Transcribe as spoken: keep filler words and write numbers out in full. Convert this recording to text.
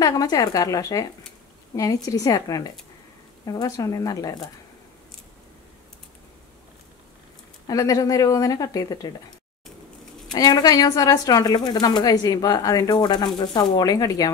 ഉണ്ടാക്കുമ്പോൾ ചേർക്കാറില്ല, പക്ഷേ ഞാൻ ഇച്ചിരി ചേർക്കുന്നുണ്ട്. അപ്പോൾ കുറച്ചും കൂടി നല്ലതാണ്. നല്ല നിര നിരൂന്നിനെ കട്ട് ചെയ്തിട്ടിടുക. ഞങ്ങൾ കഴിഞ്ഞ ദിവസം റെസ്റ്റോറൻറ്റിൽ പോയിട്ട് നമ്മൾ കഴിച്ച് കഴിയുമ്പോൾ അതിന്റെ കൂടെ നമുക്ക് സവോളയും കടിക്കാൻ.